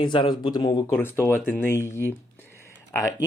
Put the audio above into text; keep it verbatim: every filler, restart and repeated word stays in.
Зараз будемо використовувати не її, а.